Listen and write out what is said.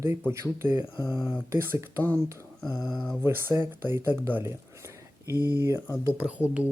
Почути "ти сектант, ви секта" і так далі. І до приходу